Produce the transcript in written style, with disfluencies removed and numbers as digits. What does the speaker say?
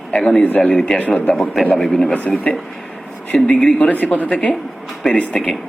এখন ইসরায়েলের ইতিহাসের অধ্যাপক তেল আবিব ইউনিভার্সিটিতে। সে ডিগ্রি করেছে কোথা থেকে? প্যারিস থেকে।